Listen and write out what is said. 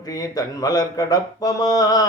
தன்மலர் கடப்பமா.